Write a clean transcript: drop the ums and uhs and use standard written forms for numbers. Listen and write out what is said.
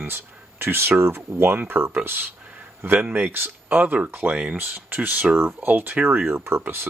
To serve one purpose, then makes other claims to serve ulterior purposes.